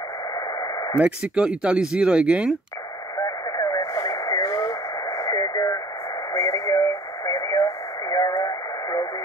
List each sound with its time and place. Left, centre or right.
0.6 s radio: left
1.2 s speech: centre
3.2 s radio: left
6.3 s radio: left